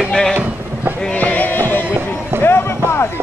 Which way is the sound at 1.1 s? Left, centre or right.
Left.